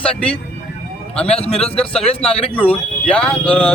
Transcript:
साठी आम्ही आज मिरजकर सगळेच नागरिक मिळून या